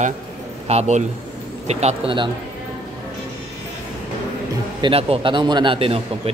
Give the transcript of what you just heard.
Habol. Take out ko na lang. Tingnan ko, tanong muna natin, no, kung pwede.